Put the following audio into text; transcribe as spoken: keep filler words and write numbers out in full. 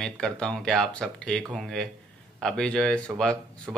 उम्मीद करता हूँ कि आप सब ठीक होंगे। अभी जो है सुबह सुबह।